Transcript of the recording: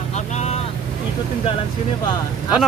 Karena ngikutin jalan sini, Pak.